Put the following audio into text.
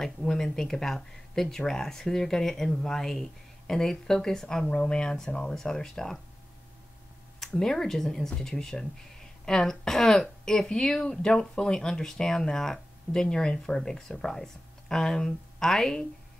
Like women think about the dress, who they're going to invite, and they focus on romance and all this other stuff. Marriage is an institution. And if you don't fully understand that, then you're in for a big surprise. I